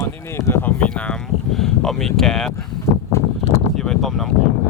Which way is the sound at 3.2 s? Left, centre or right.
Left.